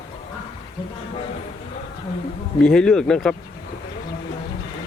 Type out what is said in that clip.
มีให้เลือกนะครับ